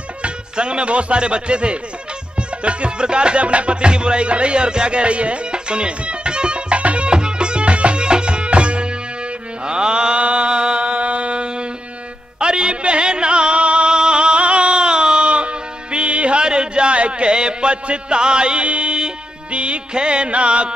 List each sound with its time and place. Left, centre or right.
0.2 s speech: right
2.5 s music: right
7.1 s music: right
14.4 s music: right